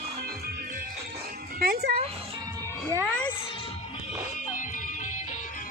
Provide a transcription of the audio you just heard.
Hands up. Yes.